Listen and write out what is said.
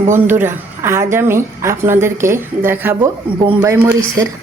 বন্ধুরা, আজ আমি আপনাদেরকে দেখাবো বোম্বাই মরিচের।